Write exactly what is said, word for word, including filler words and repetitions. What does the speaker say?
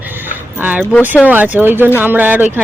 আর বসেও আছে, ওই জন্য আমরা আর ওইখানে।